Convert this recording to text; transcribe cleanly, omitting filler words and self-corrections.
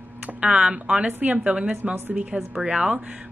Honestly, I'm filming this mostly because Brielle